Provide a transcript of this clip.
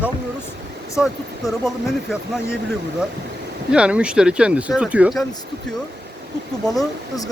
Almıyoruz. Sadece tuttukları balığı menü fiyatından yiyebiliyor burada. Yani müşteri kendisi Evet, tutuyor. Kendisi tutuyor. Tuttuğu balığı.